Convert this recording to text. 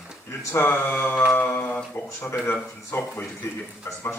1차 워크숍에 대한 분석 뭐 이렇게 말씀하셨.